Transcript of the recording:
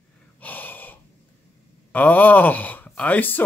Oh, ISO.